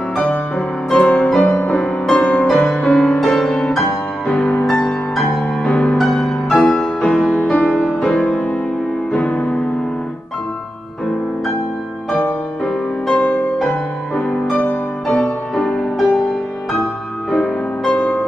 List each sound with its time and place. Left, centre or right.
0.2 s music: left; by 5.4 s centre
5.4 s music: centre
5.9 s music: centre
8.0 s music: centre
12.6 s music: centre
13.6 s music: centre
15.2 s music: centre